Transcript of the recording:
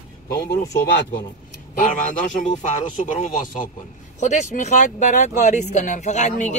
تا اون برم صحبت کنم. پرونده‌اشم بگو فردا صبح برام واتساپ کنه. خودش می‌خواد برات واریز کنه، فقط می‌گه.